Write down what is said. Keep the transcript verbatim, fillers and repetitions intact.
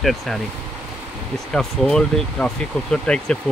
साड़ी। इसका फोल्ड काफ़ी खूबसूरत टाइप से।